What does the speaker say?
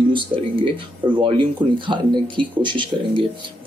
Use करेंगे और volume को निकालने की कोशिश करेंगे।